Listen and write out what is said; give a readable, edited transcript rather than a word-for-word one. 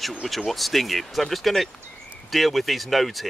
which are what sting you. So I'm just going to deal with these nodes here.